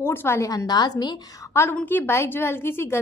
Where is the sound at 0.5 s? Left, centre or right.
Left.